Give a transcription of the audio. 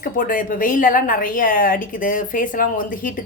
போட்டு இப்போ வெயிலெல்லாம் நிறைய அடிக்குது, ஃபேஸ்லாம் வந்து ஹீட்டு.